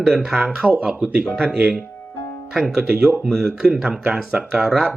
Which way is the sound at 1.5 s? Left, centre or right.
Right.